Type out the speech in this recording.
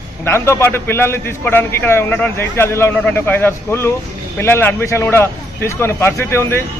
దాంతోపాటు పిల్లల్ని తీసుకోవడానికి ఇక్కడ ఉన్నటువంటి జగిత్యాల జిల్లా ఉన్నటువంటి ఒక 5-6 స్కూళ్ళు పిల్లల్ని అడ్మిషన్ కూడా తీసుకునే పరిస్థితి ఉంది.